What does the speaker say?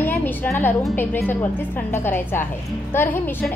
या मिश्रणाला रूम टेम्परेचरवरतीच थंड करायचं आहे. तर हे मिश्रण.